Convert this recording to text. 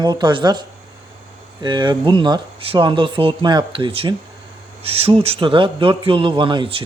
Voltajlar bunlar şu anda soğutma yaptığı için. Şu uçta da 4 yollu vana için.